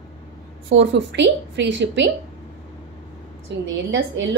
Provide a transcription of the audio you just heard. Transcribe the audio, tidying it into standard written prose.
450 free shipping. So இந்த yellow.